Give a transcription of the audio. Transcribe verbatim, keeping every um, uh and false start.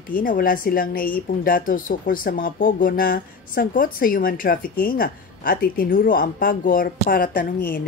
Na wala silang naiipong datos ukol sa mga pogo na sangkot sa human trafficking at itinuro ang PAGCOR para tanungin.